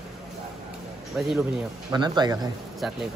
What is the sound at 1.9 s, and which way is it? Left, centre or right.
Speech, centre.